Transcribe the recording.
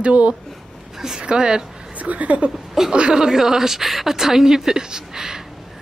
Duel. Go ahead. Squirrel. Oh gosh, a tiny fish.